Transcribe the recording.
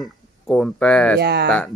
Kontes. Ya. Tak.